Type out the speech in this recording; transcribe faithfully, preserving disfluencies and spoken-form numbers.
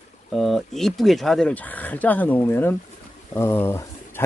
어, 이쁘게 좌대를 잘 짜서 놓으면은 어,